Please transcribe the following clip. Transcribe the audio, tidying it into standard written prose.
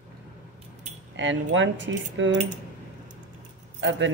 And 1 teaspoon of